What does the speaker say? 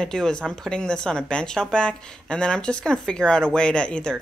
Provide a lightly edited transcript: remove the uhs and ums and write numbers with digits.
Do is I'm putting this on a bench out back, and then I'm just going to figure out a way to either